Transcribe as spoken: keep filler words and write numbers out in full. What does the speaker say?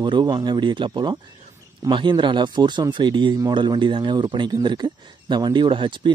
வரும். வாங்க வீடியோக்குள்ள போகலாம். மஹேந்திராவில் four seven five D I model வண்டி தாங்க விற்பனைக்கு வந்திருக்கு. இந்த வண்டியோட ஹெச்பி.